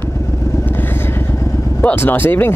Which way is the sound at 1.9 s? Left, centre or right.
Left.